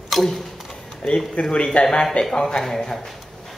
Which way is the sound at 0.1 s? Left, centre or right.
Centre.